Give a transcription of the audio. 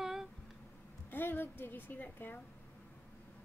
Hey, look, did you see that cow?